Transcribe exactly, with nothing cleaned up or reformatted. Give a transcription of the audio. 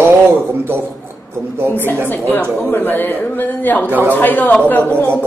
咁多咁多唔基因食食藥改造，咁咪咪咪由頭砌到落腳，咁我。